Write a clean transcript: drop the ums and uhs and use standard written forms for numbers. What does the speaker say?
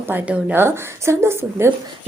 பார்த்தோன்னா சந்தோஷ் வந்து.